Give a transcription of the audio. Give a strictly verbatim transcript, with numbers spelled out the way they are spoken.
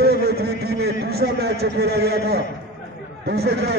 बेहतरीन टीम है। दूसरा मैच जो खेला गया था, दूसरे।